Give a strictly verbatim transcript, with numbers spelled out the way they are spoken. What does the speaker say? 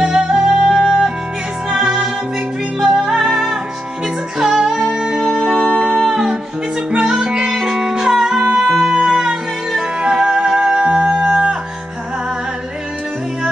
It's not a victory march. It's a call. It's a broken hallelujah. Hallelujah.